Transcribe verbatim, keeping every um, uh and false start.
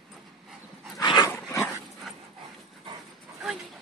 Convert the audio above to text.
Go on then.